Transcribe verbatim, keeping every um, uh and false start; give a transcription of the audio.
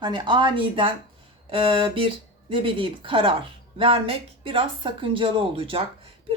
Hani aniden e, bir ne bileyim karar vermek biraz sakıncalı olacak.